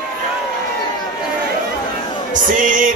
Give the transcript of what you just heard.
Si.